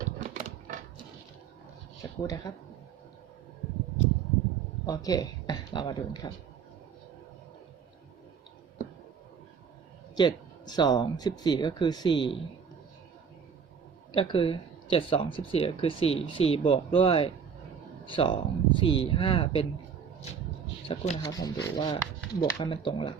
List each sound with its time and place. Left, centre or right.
0.0 s a sound: right
2.2 s speech: centre
4.9 s speech: centre
10.2 s speech: centre
14.1 s speech: left
20.8 s speech: left